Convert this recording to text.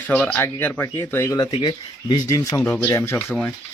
সবার আগেকার পাখি, তো এগুলা থেকে 20 ডিম সংগ্রহ করি আমি সবসময়।